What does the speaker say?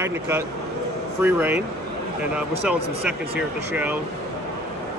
MagnaCut free reign, and we're selling some seconds here at the show.